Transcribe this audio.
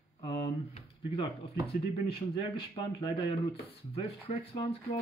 Wie gesagt, auf die CD bin ich schon sehr gespannt. Leider ja nur 12 Tracks waren es, glaube